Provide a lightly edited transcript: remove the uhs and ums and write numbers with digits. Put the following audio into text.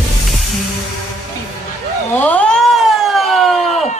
Oh!